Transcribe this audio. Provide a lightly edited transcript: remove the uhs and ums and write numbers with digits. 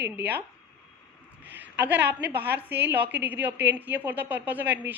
India. अगर आपने बाहर से लॉ की डिग्री ऑब्टेन की है for the purpose of admission.